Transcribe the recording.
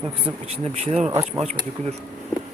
Kızım, içinde bir şeyler var. Açma açma, dökülür.